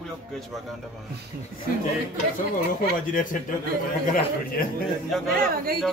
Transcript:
Kulya ku keeki, baganda bange. Sobola olwokuba bagireetedde, oyagala tulye. Njagala.